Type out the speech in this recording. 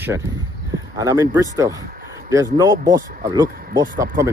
And I'm in Bristol. There's no bus. Oh, look, bus stop coming.